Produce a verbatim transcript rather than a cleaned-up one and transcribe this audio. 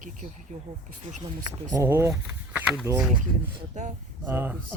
Скільки в його послужному списку. Ого, чудово. Скільки він продав, А, записів.